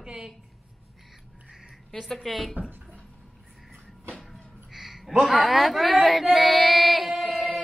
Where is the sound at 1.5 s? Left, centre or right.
Centre.